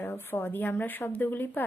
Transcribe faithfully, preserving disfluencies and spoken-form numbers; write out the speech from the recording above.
ফ দিয়ে আমরা শব্দগুলি পাই।